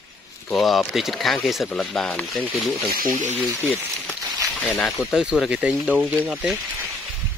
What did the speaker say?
ព្រោះប្រទេសជិតខាងគេសិតផលិតបានអញ្ចឹងគេលក់ទាំងពូជឲ្យយើងទៀតហើយអនាគតទៅសួរថាគេទិញដូងយើងអត់ទេ?